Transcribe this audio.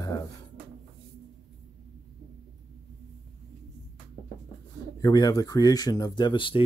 Here we have the creation of Devastation.